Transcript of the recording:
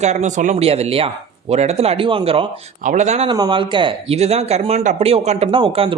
சொல்ல முடியாது இல்லையா? ஒரு இடத்துல அடி வாங்குறோம், அவ்வளோதானே நம்ம வாழ்க்கை, இதுதான் கர்மான்ட்டு அப்படியே உட்காந்துட்டோம்னா உட்காந்துருவோம்.